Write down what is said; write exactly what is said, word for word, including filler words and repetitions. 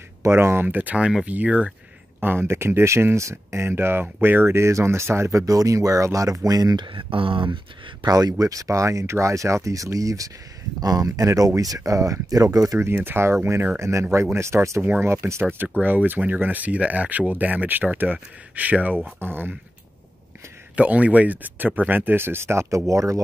But um, the time of year, um, the conditions, and uh, where it is on the side of a building where a lot of wind um, probably whips by and dries out these leaves. Um, and it always, uh, it'll go through the entire winter, and then right when it starts to warm up and starts to grow is when you're gonna see the actual damage start to show. Um, the only way to prevent this is stop the water loss.